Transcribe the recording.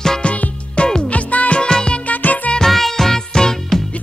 Aquí. Esta es la yenca que se baila así.